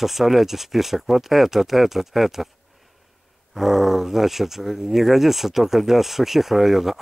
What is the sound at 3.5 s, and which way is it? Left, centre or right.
Speech, centre.